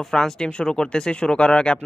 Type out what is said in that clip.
France team শুরু করতেছি। শুরু করার আগে।